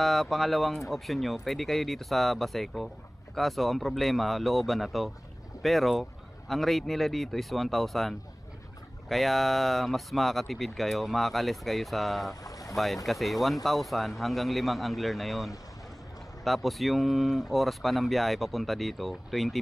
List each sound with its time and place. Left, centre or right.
0.0 s speech: centre
12.4 s boat: left
12.7 s speech: centre